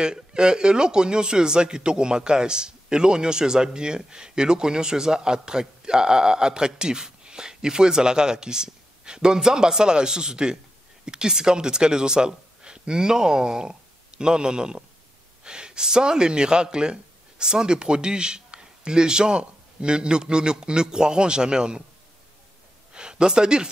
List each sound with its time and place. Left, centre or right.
0.0 s a man's voice: right
22.9 s speech: right